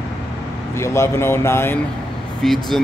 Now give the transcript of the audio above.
The 1109 feeds in